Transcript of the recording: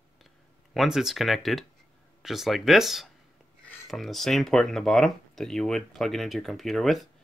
Once it's connected, just like this, from the same port in the bottom that you would plug it into your computer with,